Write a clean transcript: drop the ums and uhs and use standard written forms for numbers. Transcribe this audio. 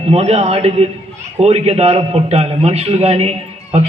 మగ ఆడిది కోరిక ద్వారా పుట్టాలి. మనుషులు కానీ.